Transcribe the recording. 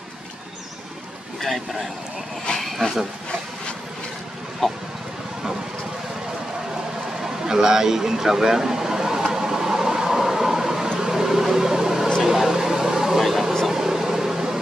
95 50 6 Alai in travel. សិលាវៃឡាសុ។